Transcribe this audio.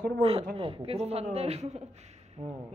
그러면 상관없고. 그래서 그러면은 반대로.